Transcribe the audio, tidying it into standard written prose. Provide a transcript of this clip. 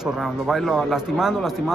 Rounds. Lo va a ir lastimando, lastimando.